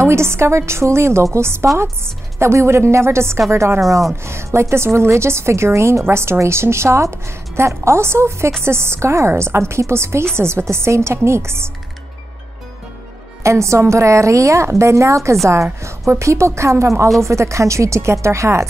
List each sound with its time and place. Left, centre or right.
0.0 s a woman's voice: right
13.4 s a woman's voice: right
15.4 s a woman's voice: right